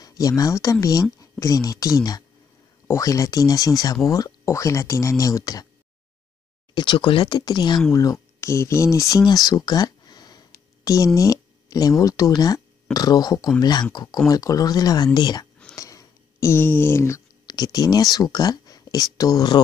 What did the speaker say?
llamado también grenetina o gelatina sin sabor o gelatina neutra. El chocolate triángulo que viene sin azúcar tiene la envoltura rojo con blanco, como el color de la bandera. Y el que tiene azúcar es todo rojo.